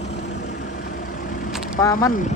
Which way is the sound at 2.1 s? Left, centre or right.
Left.